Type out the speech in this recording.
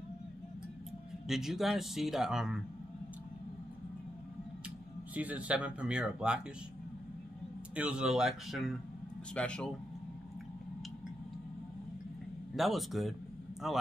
Did you guys see that season 7 premiere of Black-ish? It was an election special. That was good. I